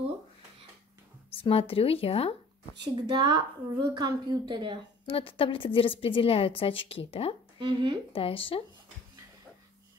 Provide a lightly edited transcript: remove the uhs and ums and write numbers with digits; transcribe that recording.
Смотрю я. Всегда в компьютере. Ну, это таблица, где распределяются очки, да? Угу. Дальше.